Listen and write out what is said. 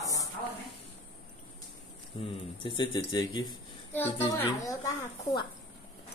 嗯，谢谢姐姐 give 又动啊，又到他哭啊。